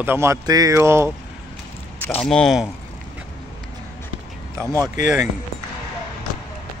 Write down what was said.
Estamos activos. Estamos aquí en.